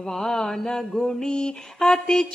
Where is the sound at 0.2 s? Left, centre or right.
Centre.